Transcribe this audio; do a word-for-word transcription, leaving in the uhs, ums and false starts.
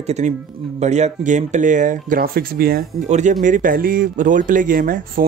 कितनी बढ़िया game play है, ग्राफिक्स भी हैं। और ये मेरी पहली role play game है। फोन।